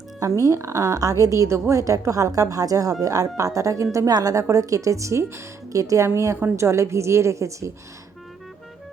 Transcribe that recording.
আমি আগে দিয়ে দেবো, এটা একটু হালকা ভাজা হবে। আর পাতাটা কিন্তু আমি আলাদা করে কেটেছি, কেটে আমি এখন জলে ভিজিয়ে রেখেছি।